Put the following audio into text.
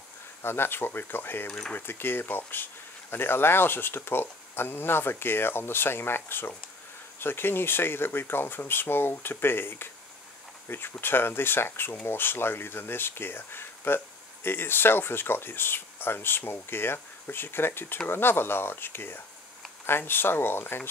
And that's what we've got here with the gearbox. And it allows us to put another gear on the same axle. So can you see that we've gone from small to big, which will turn this axle more slowly than this gear, but it itself has got its own small gear, which is connected to another large gear, and so on and